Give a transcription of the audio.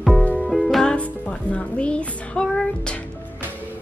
Last but not least, heart.